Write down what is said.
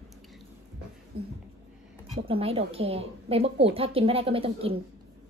หมกหน่อไม้ดอกแคใบมะกรูดถ้ากินไม่ได้ก็ไม่ต้องกิน